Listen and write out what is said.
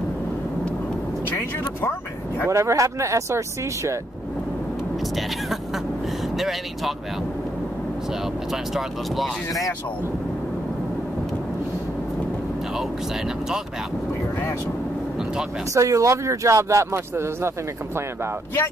Change your department. Whatever happened to SRC shit? It's dead. Never had anything to talk about. So that's why I'm starting those blogs. Because he's an asshole. No, because I had nothing to talk about. But you're an asshole. Nothing to talk about. So you love your job that much that there's nothing to complain about. Yeah.